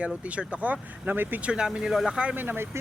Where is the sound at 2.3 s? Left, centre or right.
Right.